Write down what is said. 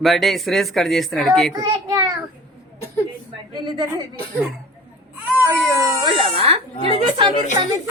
Birthday Suresh cut చేస్తున్నాడు cake. అయ్యో.